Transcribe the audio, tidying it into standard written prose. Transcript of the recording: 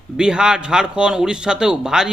বিহার, ঝাড়খণ্ড, উড়িষ্যাতেও ভারী।